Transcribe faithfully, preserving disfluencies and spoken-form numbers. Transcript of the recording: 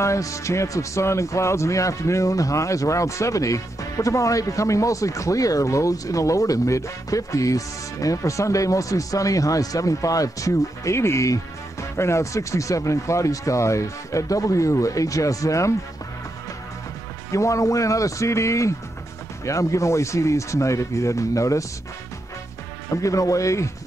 Chance of sun and clouds in the afternoon, highs around seventy. For tomorrow night, becoming mostly clear, lows in the lower to mid fifties. And for Sunday, mostly sunny, highs seventy-five to eighty. Right now it's sixty-seven and cloudy skies at W H S M. You want to win another C D? Yeah, I'm giving away C Ds tonight if you didn't notice. I'm giving away